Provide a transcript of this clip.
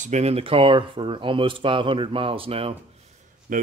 It's been in the car for almost 500 miles now. No